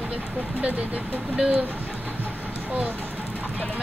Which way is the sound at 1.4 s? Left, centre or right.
Right.